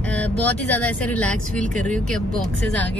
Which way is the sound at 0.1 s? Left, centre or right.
Centre.